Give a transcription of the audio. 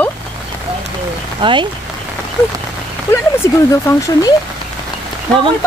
Ay, Wala naman siguro ga function ni. Wa man.